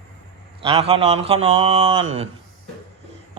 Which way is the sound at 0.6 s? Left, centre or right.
Centre.